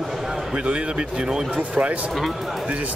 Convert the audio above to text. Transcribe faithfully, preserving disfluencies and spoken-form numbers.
With a little bit, you know, improved price. Mm-hmm. This is.